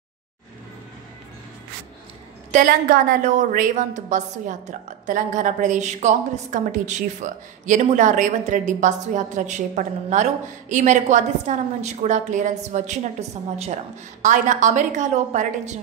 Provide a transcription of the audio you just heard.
తెలంగాణలో రేవంత్ బస్సు యాత్ర. Telangana Pradesh Congress committee chief Yanamala Revanth Reddy bus యాత్ర చేపట్టనున్నారు. ఈ మేరకు అధిష్టానం నుంచి కూడా క్లియరెన్స్ వచ్చినట్టు సమాచారం. ఆయన అమెరికాలో పర్యటించిన.